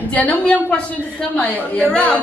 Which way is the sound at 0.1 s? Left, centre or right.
Centre.